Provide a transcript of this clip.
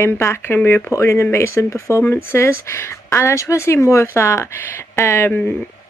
Back and we were putting in amazing performances, and I just want to see more of that.